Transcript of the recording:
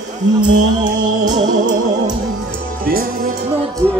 Мой берег.